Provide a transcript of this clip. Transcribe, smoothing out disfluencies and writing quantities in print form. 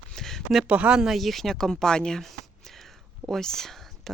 Непогана їхня компанія. Ось.